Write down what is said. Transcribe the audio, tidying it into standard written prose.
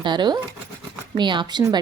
మీ option.